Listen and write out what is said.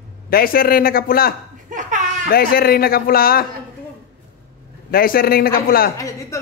Daiser ning nakapula. Daiser ning nakapula ha. Daiser ning nakapula. Ay, dito.